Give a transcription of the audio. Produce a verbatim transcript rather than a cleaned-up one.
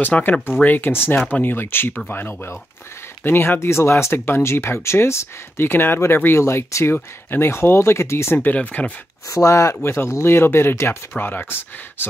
It's not gonna break and snap on you like cheaper vinyl will. Then you have these elastic bungee pouches that you can add whatever you like to, and they hold like a decent bit of kind of flat with a little bit of depth products. So